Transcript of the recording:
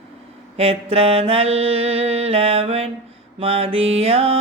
എത്ര നല്ലവൻ മതിയാ.